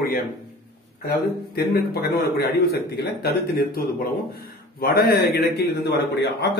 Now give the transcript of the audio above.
அதாவது தென்மேற்கு பக்கத்தில் வரக்கூடிய அழிவு சக்திகளை தடுத்து நிறுத்துவது போலவும், வட கிழக்கில் இருந்து வரக்கூடிய ஆக்க